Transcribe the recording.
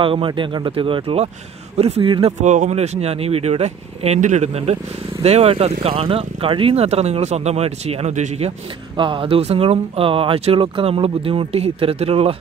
ഭാഗമായിട്ട് ഞാൻ കണ്ടെത്തിയതുമായിട്ടുള്ള ഒരു ഫീഡിന്റെ ഫോർമുലേഷൻ ഞാൻ ഈ വീഡിയോയുടെ എൻഡിലിടുന്നുണ്ട്. ദയവായിട്ട് അത് കാണുക. കഴിയുന്നത്ര നിങ്ങൾ സ്വന്തമായിട്ട് ചെയ്യാൻ ഉദ്ദേശിക്കുക. ദിവസങ്ങളും ആഴ്ചകളൊക്കെ നമ്മൾ ബുദ്ധിമുട്ടി ഇത്തരത്തിലുള്ള